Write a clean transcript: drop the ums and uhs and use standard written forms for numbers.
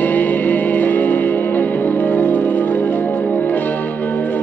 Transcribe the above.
(no speech)